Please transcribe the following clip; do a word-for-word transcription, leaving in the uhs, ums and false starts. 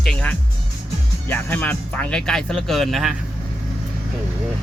จริงฮะ อยากให้มาฟังใกล้ๆซะเหลือเกินนะฮะ โอ้โห